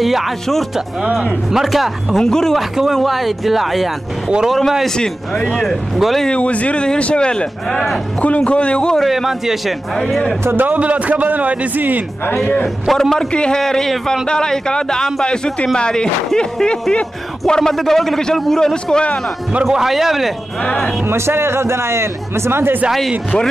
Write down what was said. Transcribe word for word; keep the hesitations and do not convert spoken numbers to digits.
Iyo canshuurta. Marka hunguri wax ka weyn waa ay dilaaciyaan. Warwar ma haysiin, golihii wasiirada Hirshabeelle kulankoodii ugu horreeyay maanta yeesheen, toddoba bilood ka badan oo ay dhisan yihiin. War markii heeri infandhala ay kala dhacaan baa isu timaadeen. War mada gobolka shal guuro niskoyana. Marka waxaa yaab leh, ma shalay qaldanaayeen mase maanta ay saxan yihiin?